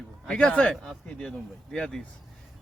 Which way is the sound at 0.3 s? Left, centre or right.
Centre.